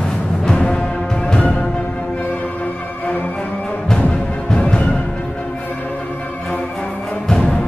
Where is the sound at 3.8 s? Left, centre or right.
Centre.